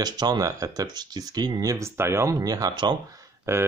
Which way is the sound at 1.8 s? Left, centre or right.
Right.